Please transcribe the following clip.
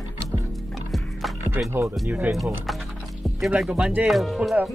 Drain hole, the new drain hole. If like got banjir, pull up.